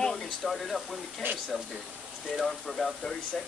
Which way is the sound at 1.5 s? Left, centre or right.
Centre.